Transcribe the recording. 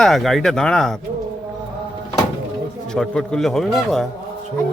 গাড়িটা দাঁড়া, ছটফট করলে হবে বাবা।